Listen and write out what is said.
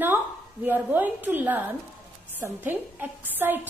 Now we are going to learn something exciting.